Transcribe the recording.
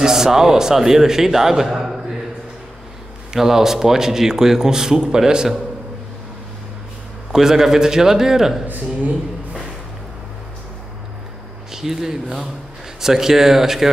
De sal, ó, saleira, cheio d'água. Olha lá, os potes de coisa com suco, parece. Coisa da gaveta de geladeira. Sim. Que legal. Isso aqui é, acho que é.